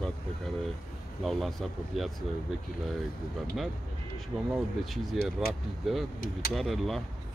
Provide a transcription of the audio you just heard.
Pe care l-au lansat pe piață vechile guvernări și vom lua o decizie rapidă privitoare la